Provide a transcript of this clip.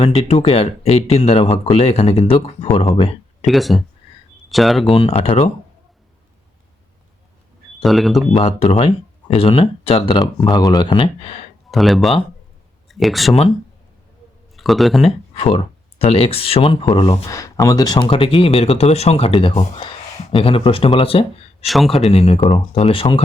72কে আর 18 দ্বারা ভাগ করলে এখানে কিন্তু 4 হবে, ঠিক আছে? 4 গুণ 18 তাহলে কিন্তু 72 হয়, এই জন্য 4 দ্বারা ভাগ হলো এখানে। তাহলে বা এক্স সমান কত এখানে? 4। তাহলে এক্স সমান 4 হলো। আমাদের সংখ্যাটি কি বের করতে হবে? সংখ্যাটি দেখো, এখানে প্রশ্ন বলা আছে সংখ্যাটি নির্ণয় করো। তাহলে সংখ্যা।